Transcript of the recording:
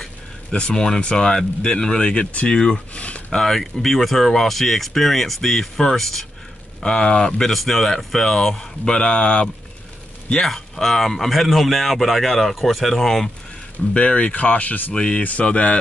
this morning, so I didn't really get to be with her while she experienced the first bit of snow that fell. But yeah, I'm heading home now, but I gotta, of course, head home very cautiously so that